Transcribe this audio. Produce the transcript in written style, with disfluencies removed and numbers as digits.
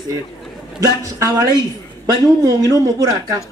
That's our life. Manya omong'ina omoburaka.